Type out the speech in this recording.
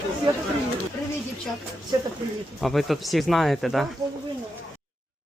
Свята, привіт. Привіт, дівчата. Свята, привіт. А ви тут всіх знаєте, да? Половину.